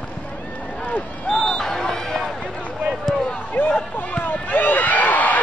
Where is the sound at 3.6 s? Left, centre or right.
Left.